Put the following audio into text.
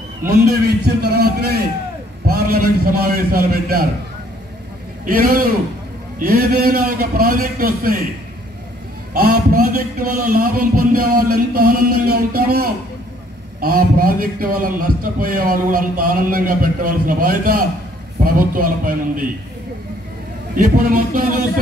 ముందు ఇవి ఇచ్చిన తర్వాతనే పార్లమెంట్ సమావేశాలు పెట్టారు. ఈరోజు ఏదైనా ఒక ప్రాజెక్ట్ వస్తే ఆ ప్రాజెక్టు వల్ల లాభం పొందే వాళ్ళు ఎంత ఆనందంగా ఉంటారో ఆ ప్రాజెక్టు వల్ల నష్టపోయే వాళ్ళు కూడా అంత ఆనందంగా పెట్టవలసిన బాధ్యత ప్రభుత్వాల పైన ఉంది. ఇప్పుడు మొత్తం చూస్తే.